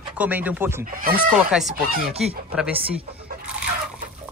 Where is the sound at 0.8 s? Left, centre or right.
Right.